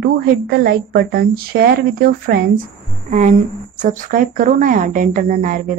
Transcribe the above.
Do hit the like button, share with your friends and subscribe करो ना यार dental and Ayurveda.